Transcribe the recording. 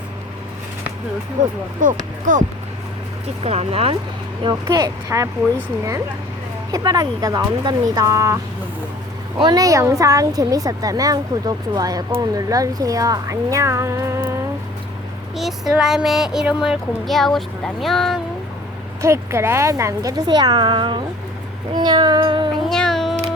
꾹꾹꾹 찍고 나면 이렇게 잘 보이시는 해바라기가 나온답니다. 오늘 영상 재밌었다면 구독, 좋아요 꼭 눌러주세요. 안녕. 이 슬라임의 이름을 공개하고 싶다면 댓글에 남겨주세요. 안녕. 안녕.